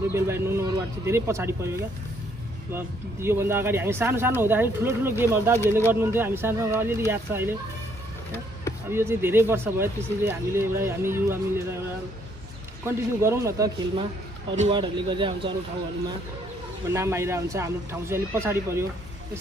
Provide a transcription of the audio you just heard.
Belbari 9 number ward चाहिँ धेरै पछाडि पऱ्यो क्या। अब योभन्दा अगाडि हामी सानो सानो हुँदाखेरि ठुलो ठुलो गेमहरू दाजुहरूले गर्नुहुन्थ्यो, हामी सानो सानो अलिअलि याद छ अहिले। अब यो चाहिँ धेरै वर्ष भयो, त्यसैले हामीले एउटा हामी युवा मिलेर एउटा कन्टिन्यू गरौँ न त खेलमा। अरू वार्डहरूले गरिरहेको हुन्छ, अरू ठाउँहरूमा अब नाम आइरहेको हुन्छ, हाम्रो ठाउँ चाहिँ अलिक पछाडि पऱ्यो।